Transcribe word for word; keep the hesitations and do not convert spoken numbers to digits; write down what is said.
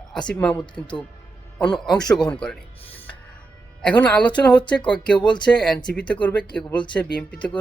আসিফ মাহমুদ কিন্তু অংশগ্রহণ করেনি। এখন আলোচনা হচ্ছে, কেউ বলছে এনসিপিতে করবে, কেউ বলছে বিএনপিতে করবে।